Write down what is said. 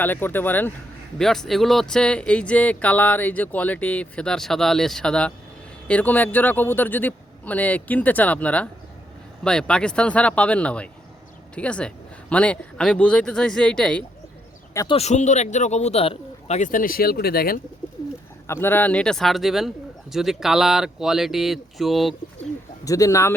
Collect করতে পারেন। Viewers, এগুলো হচ্ছে এই যে কালার, এই যে কোয়ালিটি, ফেদার সাদা, লেজ সাদা, এরকম একজোড়া কবুতর যদি মানে কিনতে চান আপনারা ভাই, পাকিস্তান ছাড়া পাবেন না ভাই, ঠিক আছে? মানে আমি বুঝাইতে চাইছি এইটাই, এত সুন্দর একজোড়া কবুতর পাকিস্তানি শিয়ালকুটি দেখেন, আপনারা নেটে সার্চ দিবেন, যদি কালার, কোয়ালিটি, চোখ যদি না।